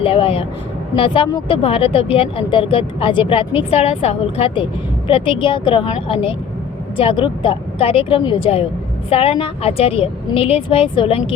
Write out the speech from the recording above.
લેવાયા. નશામુક્ત ભારત અભિયાન અંતર્ગત આજે પ્રાથમિક શાળા સાહોલ ખાતે પ્રતિજ્ઞા ગ્રહણ અને જાગૃતતા કાર્યક્રમ યોજાયો. શાળાના આચાર્ય નિલેશભાઈ સોલંકી.